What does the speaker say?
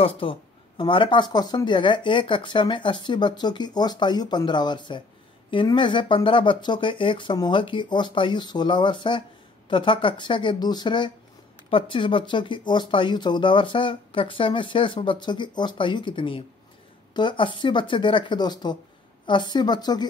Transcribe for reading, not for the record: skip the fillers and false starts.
दोस्तों हमारे पास क्वेश्चन दिया गया है, एक कक्षा में 80 बच्चों की औसत आयु 15 वर्ष है। इनमें से 15 बच्चों के एक समूह की औसत आयु 16 वर्ष है तथा कक्षा के दूसरे 25 बच्चों की औसत आयु 14 वर्ष है। कक्षा में शेष बच्चों की औसत आयु कितनी है? तो 80 बच्चे दे रखे दोस्तों, 80 बच्चों की।